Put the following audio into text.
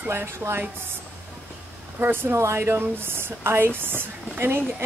Flashlights, personal items, ice, any.